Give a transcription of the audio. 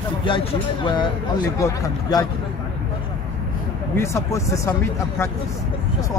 To judge you where only God can judge you. We supposed to submit and practice. That's what.